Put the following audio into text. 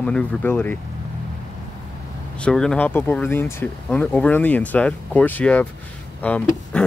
Maneuverability. So we're gonna hop up over on the inside. Of course, you have